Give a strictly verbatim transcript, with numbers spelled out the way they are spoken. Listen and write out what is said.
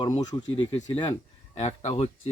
কর্মসূচি রেখেছিলেন। একটা হচ্ছে।